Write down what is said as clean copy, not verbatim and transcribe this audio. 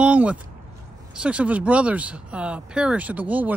Along with six of his brothers, perished at the World War.